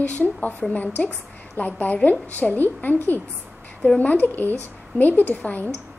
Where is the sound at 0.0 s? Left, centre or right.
Left.